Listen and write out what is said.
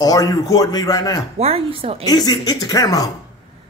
Are you recording me right now? Why are you so antsy? Is it? It's the camera on.